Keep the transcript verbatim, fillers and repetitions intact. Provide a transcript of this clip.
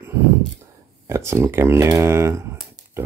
Action cam-nya.